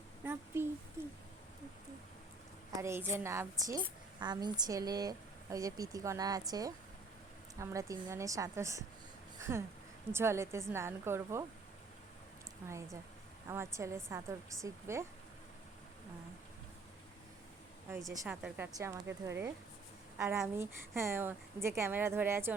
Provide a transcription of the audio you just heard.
না, প্রীতি। আর এই যে নামছি আমি, ছেলে, ওই যে প্রীতিকণা আছে, আমরা তিনজনে সাঁতার জলেতে স্নান করব। এই যে আমার ছেলে সাঁতার শিখবে, ওই যে সাঁতার কাটছে আমাকে ধরে, আর আমি হ্যাঁ যে ক্যামেরা ধরে আছি।